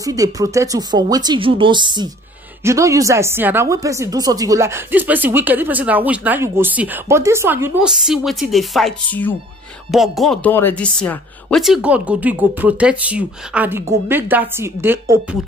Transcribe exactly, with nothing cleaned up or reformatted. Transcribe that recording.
Fit dey protect you from wetin you no see. You no use eye see am. Na when person do something, you go like, this person wicked, this person na witch, now you go see. But this one, you no see wetin dey fight you. But God don already see am. Wetin God go do, e go protect you and e go make that thing dey open.